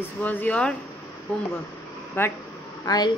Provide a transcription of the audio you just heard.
This was your homework, but I'll